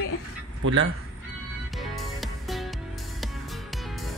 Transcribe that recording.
Pula.